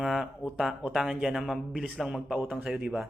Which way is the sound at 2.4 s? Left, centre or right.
Right.